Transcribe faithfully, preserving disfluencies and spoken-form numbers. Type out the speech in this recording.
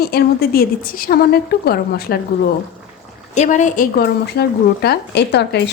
এর মধ্যে দিয়ে দিচ্ছি সামান্য একটু গরম মশলার গুঁড়ো। এবারে এই গরম মশলার গুঁড়োটা এই তরকারির।